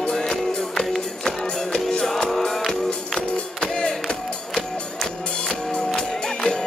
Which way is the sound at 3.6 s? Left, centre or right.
Left.